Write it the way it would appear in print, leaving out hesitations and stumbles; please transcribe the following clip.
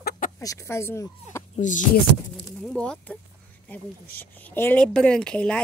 Acho que faz uns dias que ela não bota, né, Gunguxa? Ela é branca e lá.